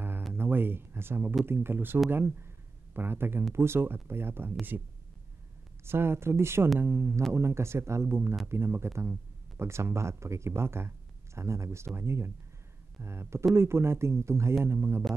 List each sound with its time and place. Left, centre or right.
0.3 s speech: right
5.9 s speech: right